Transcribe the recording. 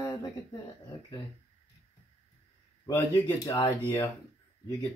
Look at that. Okay. Well, you get the idea. You get